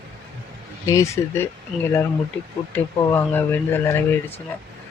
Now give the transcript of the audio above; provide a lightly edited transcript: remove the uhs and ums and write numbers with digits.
Place இது. இங்கே எல்லோரும் முட்டி போட்டு போவாங்க, வேண்டுதல் நிறைவேறிடுச்சுன்னா.